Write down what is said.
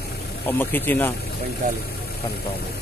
और मक्खी चीना? 45। 45।